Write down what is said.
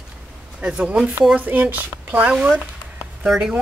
It's a 1/4 inch plywood, 31.